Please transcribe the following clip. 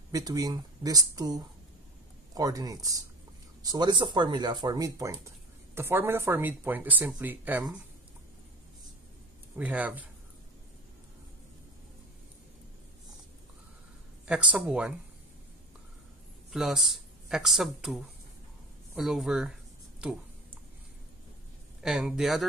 Between these two coordinates. So what is the formula for midpoint? The formula for midpoint is simply m. We have x sub 1 plus x sub 2 all over 2. And the other